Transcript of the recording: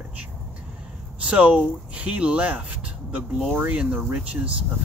So he left the glory and the riches of